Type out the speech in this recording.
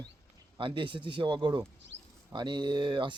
आणि देशाची सेवा घडो आणि अशी.